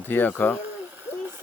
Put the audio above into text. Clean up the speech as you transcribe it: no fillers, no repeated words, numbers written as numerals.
Thiya kha.